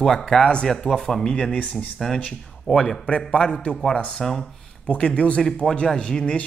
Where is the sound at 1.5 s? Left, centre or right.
Left.